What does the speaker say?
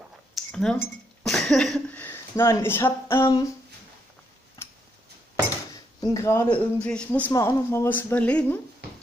Ne? Nein, ich bin gerade irgendwie, ich muss mal auch noch mal was überlegen.